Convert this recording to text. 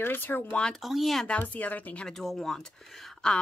Here is her wand. Oh yeah, that was the other thing, how to do a wand.